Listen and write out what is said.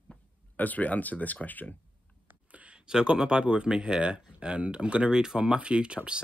as we answer this question. So I've got my Bible with me here, and I'm going to read from Matthew chapter